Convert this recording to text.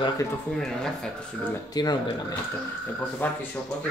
Ora che il tuo fulmine non ha effetto su di me. Tirano bellamente. Le poche barche sono poche.